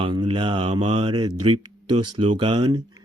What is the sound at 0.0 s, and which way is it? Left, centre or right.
Speech, centre.